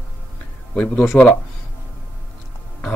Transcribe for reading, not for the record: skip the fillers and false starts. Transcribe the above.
我就不多说了。